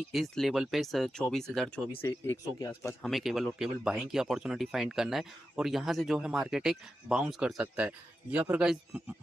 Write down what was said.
इस लेवल पे 24,000 24,100 के आसपास हमें केवल और केवल बाइंग की अपॉर्चुनिटी फाइंड करना है और यहाँ से जो है मार्केट एक बाउंस कर सकता है। या फिर गाइस।